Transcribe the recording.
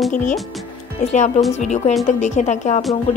के लिए, इसलिए आप लोग इस वीडियो को एंड तक देखें ताकि आप लोगों को।